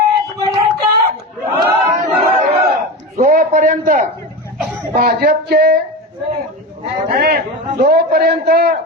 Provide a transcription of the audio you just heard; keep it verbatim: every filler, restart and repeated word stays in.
जोपर्यंत भाजपचे जोपर्यंत.